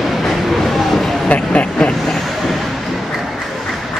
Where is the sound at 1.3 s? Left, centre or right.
Left.